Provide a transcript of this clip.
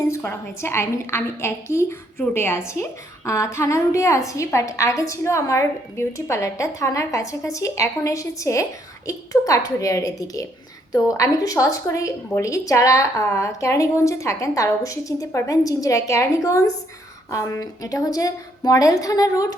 Change করা হয়েছে। I mean আমি একই রোডে আছি, থানা রোডে আছি, বাট আগে ছিল আমার বিউটি পার্লারটা থানার কাছাকাছি, এখন এসেছে একটু কাঠুরিয়ার এদিকে। তো আমি একটু সহজ করেই বলি, যারা কেরানীগঞ্জে থাকেন তারা অবশ্যই চিনতে পারবেন জিঞ্জিরা কেরানীগঞ্জ। এটা হচ্ছে মডেল থানা রোড।